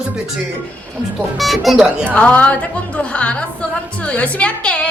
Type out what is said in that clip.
연습했지. 삼촌 또 태권도 아니야. 아, 태권도 알았어, 삼촌. 열심히 할게.